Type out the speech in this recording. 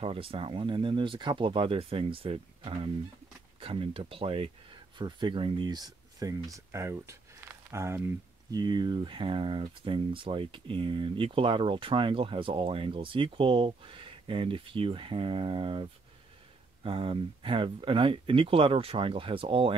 Taught us that one. And then there's a couple of other things that come into play for figuring these things out. You have things like an equilateral triangle has all angles equal, and if you have an equilateral triangle has all